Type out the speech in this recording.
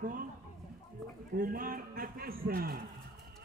Omar Acosta.